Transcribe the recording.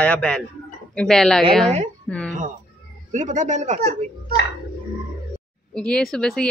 आया बैल, बैल आ गया। हाँ। तुझे पता है बैल कहाँ चल भाई? ये सुबह से।